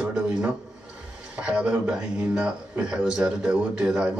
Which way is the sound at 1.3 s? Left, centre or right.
Centre.